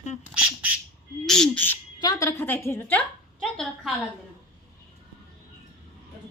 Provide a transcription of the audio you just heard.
চ, তোরা খাতায় খেয়ে চ চ, তোরা খাওয়া লাগবে না।